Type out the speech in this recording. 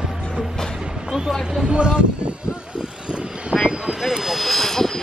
Tôi ai thua đâu. Đây, cái địa ngục.